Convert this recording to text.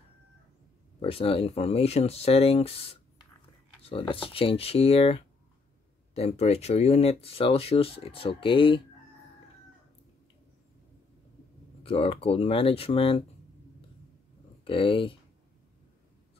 Personal information settings. So let's change here. Temperature unit, Celsius, it's okay. QR code management. Okay.